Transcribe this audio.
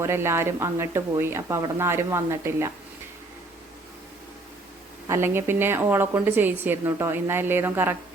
ഓരെല്ലാവരും അങ്ങോട്ട് പോയി. അപ്പോൾ അവിടെ നിന്ന് ആരും വന്നിട്ടില്ല. അല്ലെങ്കിൽ പിന്നെ ഓളെ കൊണ്ട് ചെയ്യിച്ചിരുന്നു കേട്ടോ. എന്നാൽ എല്ലേതും കറക്റ്റ്.